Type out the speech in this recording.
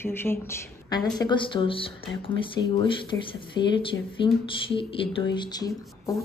Viu, gente? Mas vai ser gostoso, tá? Eu comecei hoje, terça-feira, dia 22 de